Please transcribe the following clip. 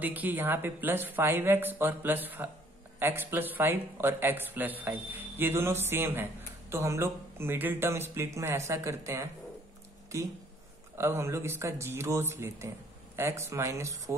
देखिए यहाँ पे प्लस 5x और plus x plus 5 और x plus 5 ये दोनों सेम है, तो हम लोग middle term split में ऐसा करते हैं कि अब हम लोग इसका जीरोस लेते हैं, x minus 4।